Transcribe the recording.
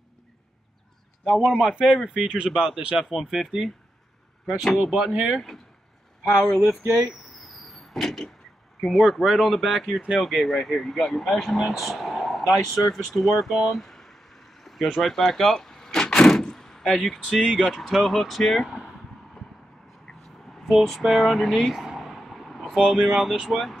Now, one of my favorite features about this F-150, press a little button here, power lift gate, can work right on the back of your tailgate right here. You got your measurements, nice surface to work on. Goes right back up. As you can see, you got your tow hooks here. Full spare underneath. Follow me around this way.